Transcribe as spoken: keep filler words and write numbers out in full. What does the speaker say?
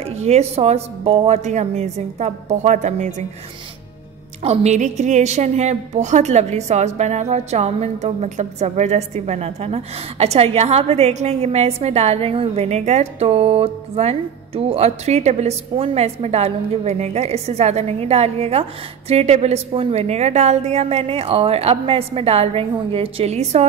ये सॉस बहुत ही अमेजिंग था, बहुत अमेजिंग, और मेरी क्रिएशन है, बहुत लवली सॉस बना था। और चाउमीन तो मतलब ज़बरदस्ती बना था ना। अच्छा, यहाँ पे देख लें, ये मैं इसमें डाल रही हूँ विनेगर, तो वन टू और three table spoon मैं इसमें डालूँगी विनेगर, इससे ज़्यादा नहीं डालिएगा। Three table spoon vinegar डाल दिया मैंने। और अब मैं इसमें डाल रही हूँ ये चिली सॉस।